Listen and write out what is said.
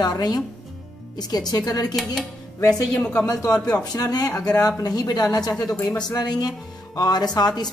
डाल रही हूँ इसके अच्छे कलर के लिए। वैसे ये मुकम्मल तौर पे ऑप्शनल है, अगर आप नहीं भी डालना चाहते तो कोई मसला नहीं है। और साथ।